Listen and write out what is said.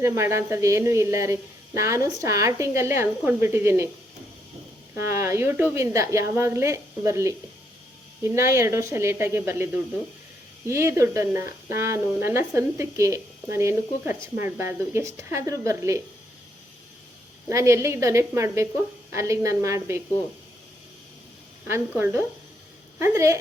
ಮಾಡೋಂಥದ್ದು ಏನೂ ಇಲ್ಲ ರೀ. ನಾನು ಸ್ಟಾರ್ಟಿಂಗಲ್ಲೇ ಅಂದ್ಕೊಂಡ್ಬಿಟ್ಟಿದ್ದೀನಿ, ಯೂಟ್ಯೂಬಿಂದ ಯಾವಾಗಲೇ ಬರಲಿ, ಇನ್ನೂ 2 ವರ್ಷ ಲೇಟಾಗೇ ಬರಲಿ ದುಡ್ಡು, ಈ ದುಡ್ಡನ್ನು ನಾನು ನನ್ನ ಸ್ವಂತಕ್ಕೆ ನಾನು ಏನಕ್ಕೂ ಖರ್ಚು ಮಾಡಬಾರ್ದು. ಎಷ್ಟಾದರೂ ಬರಲಿ, ನಾನು ಎಲ್ಲಿಗೆ ಡೊನೇಟ್ ಮಾಡಬೇಕು ಅಲ್ಲಿಗೆ ನಾನು ಮಾಡಬೇಕು ಅಂದ್ಕೊಂಡು ಅಂದರೆ.